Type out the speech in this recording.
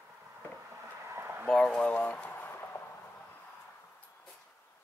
Bar oil out.